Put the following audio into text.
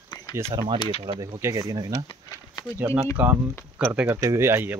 ये शर्मा रही है थोड़ा, देखो क्या कह रही है नवीना, ये अपना काम करते करते हुए आई है।